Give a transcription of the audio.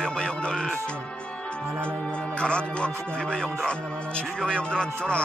영들, 가난과 궁핍의 영들아, 질병의 영들아 떠나.